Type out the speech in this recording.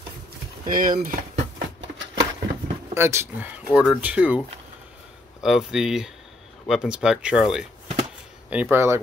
And I ordered two of the Weapons Pack Charlie. And you're probably like,